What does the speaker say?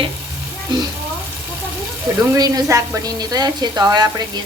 તો ડુંગળીનું શાક બનીને તૈયાર છે. તો હવે આપણે ગેસ